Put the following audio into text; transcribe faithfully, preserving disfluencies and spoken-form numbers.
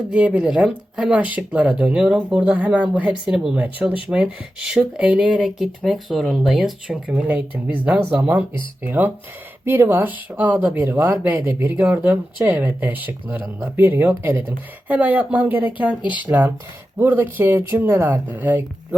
Diyebilirim. Hemen şıklara dönüyorum. Burada hemen bu hepsini bulmaya çalışmayın. Şık eleyerek gitmek zorundayız. Çünkü Milli Eğitim bizden zaman istiyor. bir var. A'da bir var. B'de bir gördüm. C ve D şıklarında bir yok. Eledim. Hemen yapmam gereken işlem. Buradaki cümlelerde e,